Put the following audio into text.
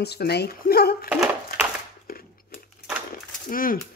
For me.